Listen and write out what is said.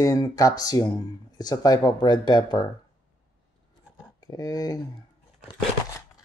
Capsicum. It's a type of red pepper. Okay.